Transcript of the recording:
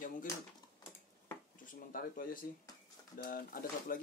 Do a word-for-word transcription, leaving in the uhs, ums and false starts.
Ya mungkin untuk sementara itu aja sih. Dan ada satu lagi.